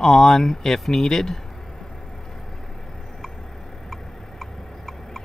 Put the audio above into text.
On if needed.